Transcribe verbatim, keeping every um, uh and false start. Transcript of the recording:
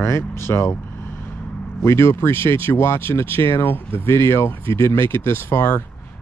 All right, so we do appreciate you watching the channel, the video. If you did make it this far,